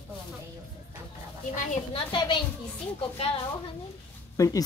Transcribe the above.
Donde ellos están trabajando. Imagínate 25 cada hoja, ¿no?